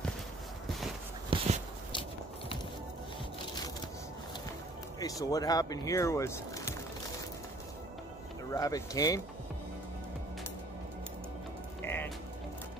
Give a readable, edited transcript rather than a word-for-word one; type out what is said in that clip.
Okay, so what happened here was the rabbit came and